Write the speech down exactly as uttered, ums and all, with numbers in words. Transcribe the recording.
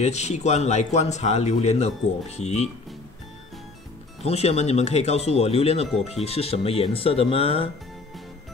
器官来观察榴莲的果皮。同学们，你们可以告诉我榴莲的果皮是什么颜色的吗？